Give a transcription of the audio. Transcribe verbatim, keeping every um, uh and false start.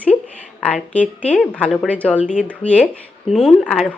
আর কেটে ভালো করে জল দিয়ে ধুয়ে নুন আর।